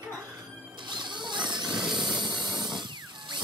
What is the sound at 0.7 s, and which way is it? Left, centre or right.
Zipper, right.